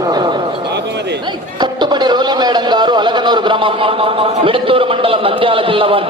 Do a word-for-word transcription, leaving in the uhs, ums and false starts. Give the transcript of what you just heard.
కట్టుబడి రోలి మేడం గారు, అలగనూరు గ్రామం, మిడుతూరు మండలం, నంద్యాల జిల్లా వారి.